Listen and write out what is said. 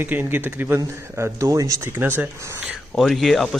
कि इनकी तकरीबन 2 इंच थिकनेस है और ये आपस।